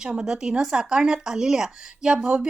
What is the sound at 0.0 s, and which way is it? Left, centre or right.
A woman's voice, centre.